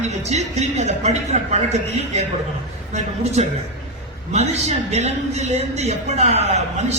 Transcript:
வச்சு திரும்பி அதை படிக்கிற பழக்கத்தையும் ஏற்படுத்தணும். நான் இப்ப முடிச்சிடுறேன். மனுஷன் விலங்குலேருந்து எப்படா மனுஷன்.